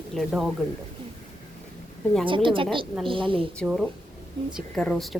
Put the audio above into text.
ഡോഗുണ്ട്. അപ്പം ഞങ്ങളിവിടെ നല്ല നെയ്ച്ചോറും ചിക്കൻ റോസ്റ്റും.